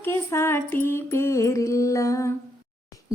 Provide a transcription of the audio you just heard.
ಸಾಟಿ ಬೇರಿಲ್ಲ.